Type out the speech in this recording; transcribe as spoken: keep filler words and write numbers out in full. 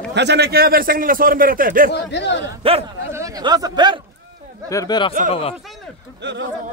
Качан экеге берсең эле сорун берет, бер. Бер. Разык, бер. Бер, бер аксакалга.